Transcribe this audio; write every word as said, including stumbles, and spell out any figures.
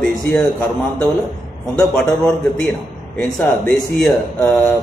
දේශීය කර්මාන්තවල හොඳ බටර් වර්ග තියෙනවා. ඒ නිසා දේශීය.